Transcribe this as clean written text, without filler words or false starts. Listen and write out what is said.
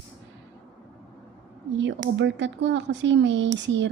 I-overcut ko ha, kasi may sira.